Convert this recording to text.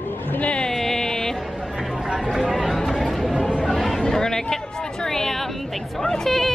Today, we're gonna catch the tram. Thanks for watching.